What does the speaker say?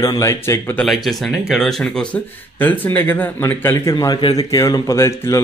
Like చేయకపోతే like చేసండి. ఇక్కడ విషయానికి వస్తే తెలిసిండే కదా, మనకి కలికిరి మార్కెట్ అయితే కేవలం 15 కిలోల.